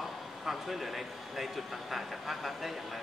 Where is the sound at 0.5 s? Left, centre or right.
Centre.